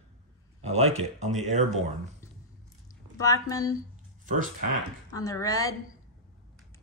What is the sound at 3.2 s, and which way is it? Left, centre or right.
Speech, centre.